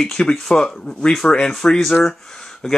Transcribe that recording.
Cubic foot reefer and freezer. Again,